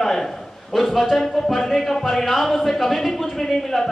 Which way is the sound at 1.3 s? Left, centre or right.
Centre.